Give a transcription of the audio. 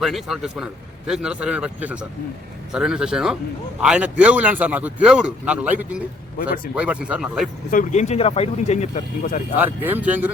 అబ్బాయిని సెలెక్ట్ చేసుకున్నాడు. చేసిన తర్వాత సరైన ఫస్ట్ చేశాను సార్. సరైన చేశాను. ఆయన దేవుడు అని సార్, నాకు దేవుడు నాకు లైఫ్ ఇచ్చింది. బోయపాటి. బోయపాటి సార్ నాకు లైఫ్. సో ఇప్పుడు గేమ్ చేంజర్ ఆ ఫైట్ గురించి ఏం చెప్తారు ఇంకోసారి? Sir, game changer.